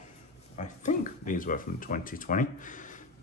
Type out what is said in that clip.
I think these were from 2020.